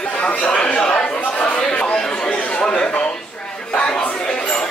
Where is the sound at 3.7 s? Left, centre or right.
Left.